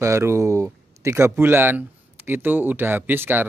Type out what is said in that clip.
Baru 3 bulan itu udah habis.